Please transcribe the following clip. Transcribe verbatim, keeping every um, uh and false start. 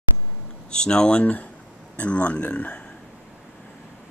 Snowing in London.